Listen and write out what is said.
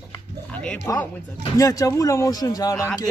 Akekho ongakwenza lutho. Ngiyajabula mawusho njalo, uncle.